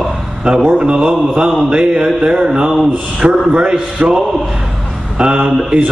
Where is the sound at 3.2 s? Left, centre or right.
Right.